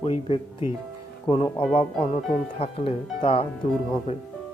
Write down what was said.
ওই ব্যক্তির কোনো অভাব অনটন থাকলে তা দূর হবে।